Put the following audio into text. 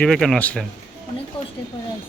কেন আসলেন? অনেক কষ্টে করে।